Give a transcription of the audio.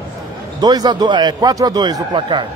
2-2, 4-2 o placar.